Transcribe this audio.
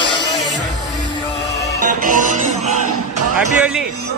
Happy Holi.